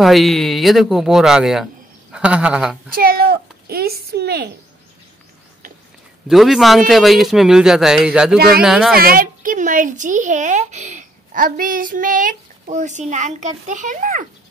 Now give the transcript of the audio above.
भाई ये देखो बोर आ गया। चलो इसमें जो भी मांगते हैं भाई इसमें मिल जाता है। जादूगर है ना, साहब की मर्जी है। अभी इसमें एक वो स्नान करते हैं ना।